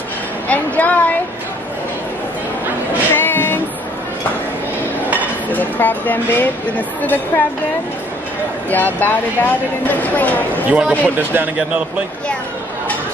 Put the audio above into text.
Enjoy. Thanks. To the crab them, babe. Gonna see the crab them. Y'all about it in the plate. You want to go put this down and get another plate? Yeah.